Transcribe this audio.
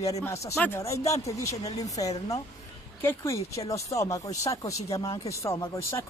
È rimasta, signora. E Dante dice nell'inferno che qui c'è lo stomaco, il sacco si chiama anche stomaco, il sacco.